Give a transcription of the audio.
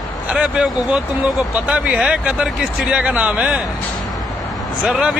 अरे बेवकूफो, तुम लोगों को पता भी है कतर किस चिड़िया का नाम है? जर्रा भी।